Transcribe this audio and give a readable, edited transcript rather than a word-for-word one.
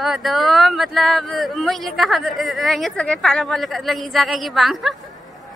ᱫᱚ ᱢᱚᱛᱞᱚᱵ ᱢᱩᱡ ᱞᱮᱠᱟ ᱦᱚᱸ ᱨᱮᱸᱜᱮᱡ ᱥᱚᱜᱮ ᱯᱟᱨᱚᱢᱚᱜ ᱞᱟᱹᱜᱤᱫ ᱡᱟᱭᱜᱟ ᱜᱮ ᱵᱟᱝ᱾